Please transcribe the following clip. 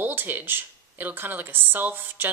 Voltage, it'll kind of like a self-generated.